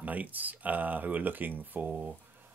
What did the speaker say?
Mates who are looking for